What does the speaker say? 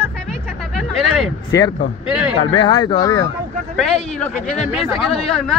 Ceviche, tal vez no. Míreme. Cierto. Míreme. Tal vez hay todavía. Pey, los que tienen visa que no digan nada.